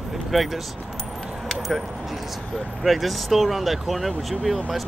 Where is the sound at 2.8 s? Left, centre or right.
Centre.